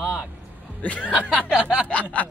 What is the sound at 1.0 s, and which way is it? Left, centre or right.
Speech, right.